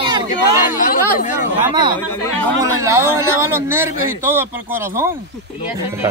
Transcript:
Mamá, como el helado se le van los nervios y todo para el corazón.